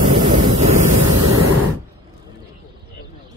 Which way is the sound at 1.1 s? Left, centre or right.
Right.